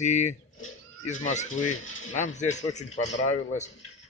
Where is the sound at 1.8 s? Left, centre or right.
Left.